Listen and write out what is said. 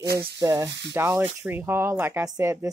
Is the Dollar Tree haul. Like I said, this